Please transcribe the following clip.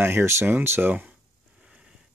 Here soon, so.